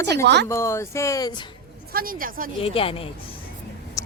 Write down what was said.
직원? 뭐새 선인장, 선인장. 얘기 안 해.